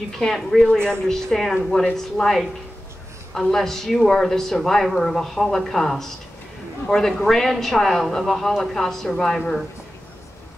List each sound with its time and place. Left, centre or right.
0.2 s a woman's voice: centre